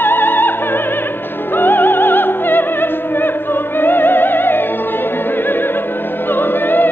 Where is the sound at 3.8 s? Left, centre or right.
Left.